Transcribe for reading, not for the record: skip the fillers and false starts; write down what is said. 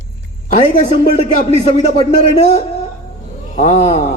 आहे का 100% आपली संविधा पडणार आहे ना? हा.